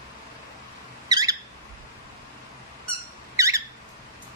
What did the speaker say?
(no speech)